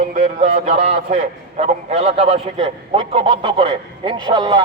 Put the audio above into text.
যারা আছে এবং এলাকাবাসীকে ঐক্যবদ্ধ করে ইনশাল্লাহ।